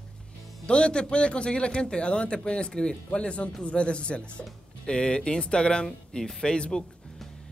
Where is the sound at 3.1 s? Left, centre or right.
Left.